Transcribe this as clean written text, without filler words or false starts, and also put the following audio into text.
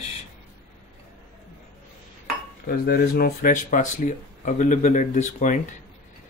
Because there is no fresh parsley available at this point.